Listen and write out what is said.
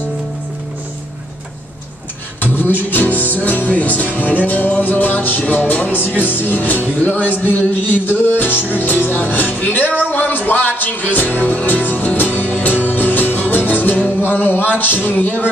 But would you kiss her face when everyone's watching? Or once you see, you'll always believe the truth is out. And everyone's watching 'cause everyone's here. But when there's no one watching, everyone.